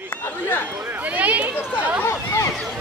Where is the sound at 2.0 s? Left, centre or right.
Left.